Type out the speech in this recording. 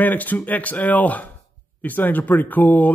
Manix 2 XL. These things are pretty cool.